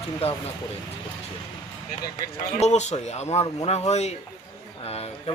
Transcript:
চিন্তা ভাবনা করে করছি। অবশ্যই আমার মনে হয়।